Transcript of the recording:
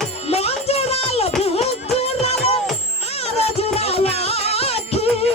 মন জুড়ালো, বুক জুড়ালো, আর জুড়ালো আখি।